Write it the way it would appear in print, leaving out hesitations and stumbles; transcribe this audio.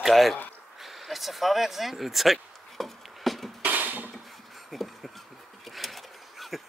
Geil. Möchtest du Fahrwerk sehen? Zeig.